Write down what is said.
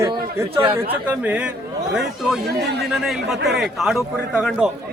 ಹೆಚ್ಚು ಹೆಚ್ಚು ಕಮ್ಮಿ ರೈತರು ಹಿಂದಿನ ದಿನನೇ ಇಲ್ಲಿ ಬರ್ತಾರೆ ಕಾಡು ಕುರಿ ತಗೊಂಡು.